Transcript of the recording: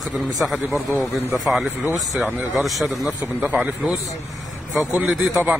المساحة دي برضو بندفع عليه فلوس، يعني إيجار الشادر نفسه بندفع عليه فلوس. فكل دي طبعا.